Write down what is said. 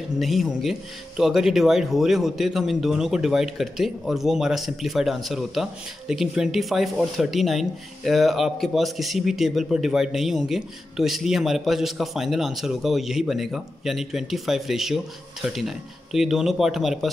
नहीं होंगे। तो अगर ये डिवाइड हो रहे होते तो हम इन दोनों को डिवाइड करते और वो हमारा सिंप्लीफाइड आंसर होता, लेकिन 25 और 39 आपके पास किसी भी टेबल पर डिवाइड नहीं होंगे, तो इसलिए हमारे पास जो इसका फाइनल आंसर होगा वो यही बनेगा, यानी 25 रेशियो 39। तो ये दोनों पार्ट हमारे पास।